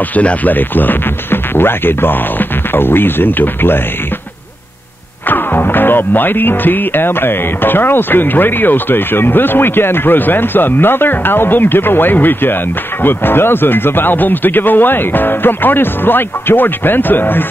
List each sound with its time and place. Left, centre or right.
0.1 s speech: left
5.3 s speech: left